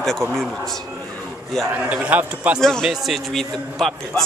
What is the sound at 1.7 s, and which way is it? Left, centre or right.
Speech, right.